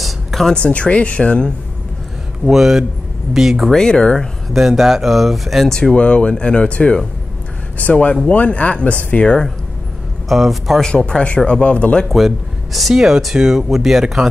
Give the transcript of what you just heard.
Concentration would be greater than that of N2O and NO2. So at 1 atmosphere of partial pressure above the liquid, CO2 would be at a